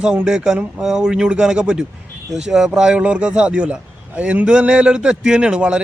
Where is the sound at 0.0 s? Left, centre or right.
Centre.